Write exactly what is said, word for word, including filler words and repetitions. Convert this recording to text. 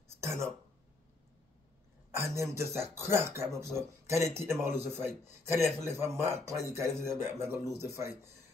Stand up. And them just a crack up so can they take them all lose the fight? Can they have left a mark on you? Can they say I'm going to lose the fight?